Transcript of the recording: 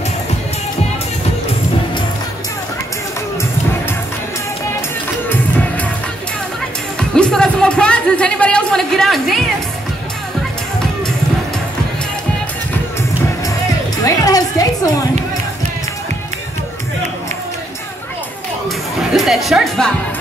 We still got some more prizes. Anybody else want to get out and dance? You ain't got to have skates on. This that church vibe.